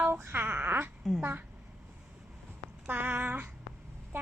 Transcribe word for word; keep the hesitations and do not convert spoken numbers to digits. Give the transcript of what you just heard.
าขา อืม ตา ตา